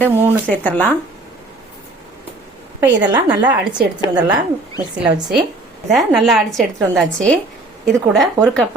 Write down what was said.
3 சேர்த்துடலாம். இப்போ இதெல்லாம் நல்லா அடித்து எடுத்துகிட்டு வந்துடலாம் மிக்சியில் வச்சு. இதை நல்லா அடித்து எடுத்துகிட்டு வந்தாச்சு. இது கூட 1 கப்.